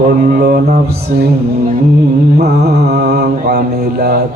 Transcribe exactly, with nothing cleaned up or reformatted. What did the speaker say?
কুল্লু নাফসিন মা আমিলাত।